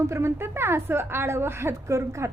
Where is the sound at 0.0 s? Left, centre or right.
Right.